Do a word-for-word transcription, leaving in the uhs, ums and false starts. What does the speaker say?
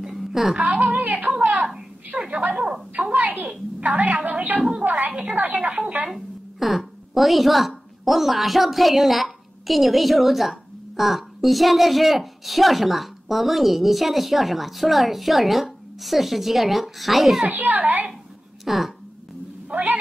嗯。好不容易通过市指挥部从外地找了两个维修工过来，你知道现在封城。嗯，我跟你说，我马上派人来给你维修炉子啊！你现在是需要什么？我问你，你现在需要什么？除了需要人，四十几个人，还有什么？需要人。啊。我现在。